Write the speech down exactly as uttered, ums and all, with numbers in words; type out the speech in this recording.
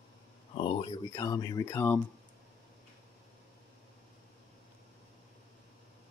Oh, here we come, here we come.